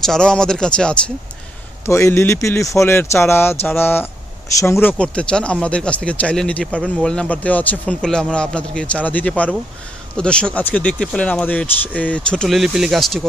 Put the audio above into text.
চারাও আমাদের কাছে আছে। তো এই লিলিপিলি ফলের চারা যারা সংগ্রহ করতে চান আমাদের কাছ থেকে চাইলে নিতে পারবেন। মোবাইল নাম্বার দেওয়া আছে, ফোন করলে আমরা আপনাদেরকে চারা দিতে পারবো। তো দর্শক, আজকে দেখতে পেলেন আমাদের এই ছোট লিলিপিলি গাছটি।